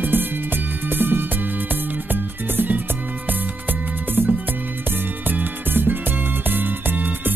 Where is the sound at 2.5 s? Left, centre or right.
Right.